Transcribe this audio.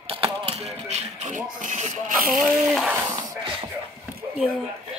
Cars. Yeah.